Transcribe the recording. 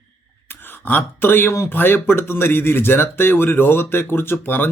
അത്രയും ഭയപ്പെടുത്തുന്ന രീതിയിൽ ജനത്തെ ഒരു രോഗത്തെക്കുറിച്ച്.